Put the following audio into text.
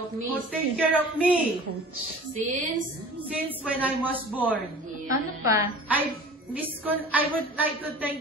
Of me. Who take care of me Since Since when I was born. Ano pa? I would like to thank